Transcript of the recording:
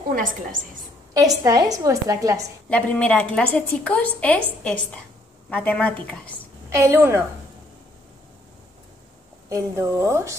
Unas clases. Esta es vuestra clase. La primera clase, chicos, es esta. Matemáticas. El 1. El 2.